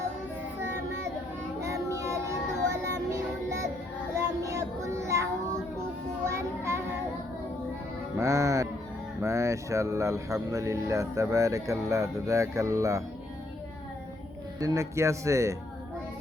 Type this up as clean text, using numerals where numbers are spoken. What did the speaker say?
الصمد لم يلد ولم يولد ولم يكن له كفوا أحد। মাশাআল্লাহ, আলহামদুলিল্লাহ, তাবারাকাল্লাহ, জাযাকাল্লাহ। জন্য কি আছে?